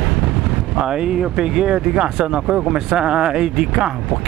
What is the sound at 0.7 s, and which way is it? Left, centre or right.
Speech, centre.